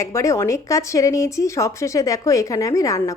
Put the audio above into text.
একবারে অনেক কাজ সেরে নিয়েছি। সব শেষে দেখো এখানে আমি রান্না।